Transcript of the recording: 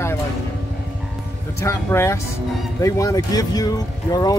Guy like you. The top brass, they want to give you your own.